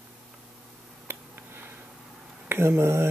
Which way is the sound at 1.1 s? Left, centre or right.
Right.